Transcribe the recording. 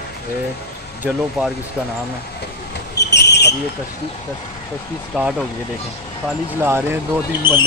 ये जलो पार्क इसका नाम है। अभी ये कश्ती स्टार्ट हो गई है, देखें खाली चला रहे हैं 2-3 बंदे।